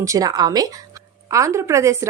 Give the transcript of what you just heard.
ఆమె ఆంధ్రప్రదేశ్.